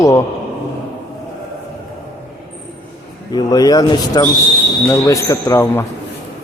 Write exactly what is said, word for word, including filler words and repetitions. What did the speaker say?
І Лоянич там невеличка травма.